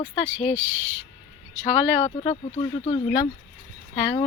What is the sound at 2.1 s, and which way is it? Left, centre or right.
Speech, left.